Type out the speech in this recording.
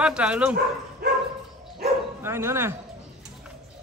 Quá trời luôn. Đây nữa nè.